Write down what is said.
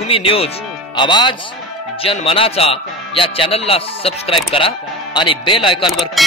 News, आवाज जनमनाचा या चॅनलला सबस्क्राईब करा आणि बेल आयकॉनवर.